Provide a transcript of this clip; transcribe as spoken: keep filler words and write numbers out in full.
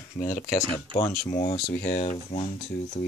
We ended up casting a bunch more, so we have one, two, three,